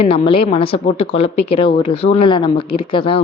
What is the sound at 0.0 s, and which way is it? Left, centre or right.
A woman's voice, centre.